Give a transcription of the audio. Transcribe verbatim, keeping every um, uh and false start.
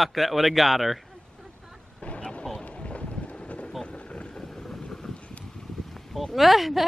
That would have got her. Now pull it. Pull. Pull.